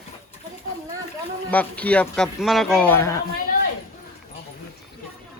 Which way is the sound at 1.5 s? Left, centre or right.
Centre.